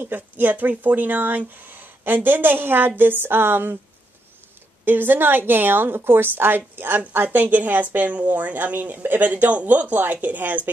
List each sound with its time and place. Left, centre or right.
0.0 s speech: right
4.8 s speech: right